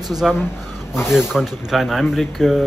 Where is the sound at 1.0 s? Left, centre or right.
Centre.